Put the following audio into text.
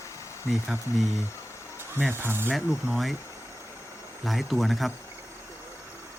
นี่ครับมี แม่พังและลูกน้อย หลายตัวนะครับ